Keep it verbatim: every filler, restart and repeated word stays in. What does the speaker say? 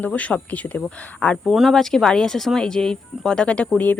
দেবো, সব কিছু দেবো। আর প্রণব আজকে বাড়ি আসার সময় এই যে এই পতাকাটা কুড়িয়ে।